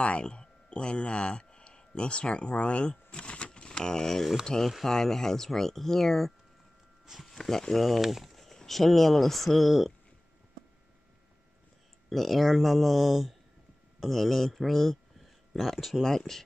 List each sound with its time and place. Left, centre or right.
0.0 s speech: left; by 9.9 s centre
12.1 s speech: centre